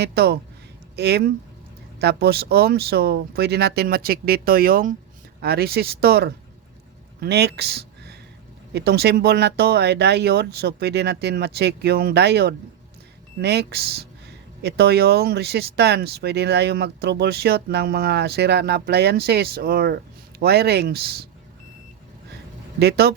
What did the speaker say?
Ito, M tapos ohm. So pwede natin ma-check dito yung resistor. Next, itong symbol na to ay diode. So pwede natin ma-check yung diode. Next, ito yung resistance. Pwede tayo mag-troubleshoot ng mga sira na appliances or wirings. Dito.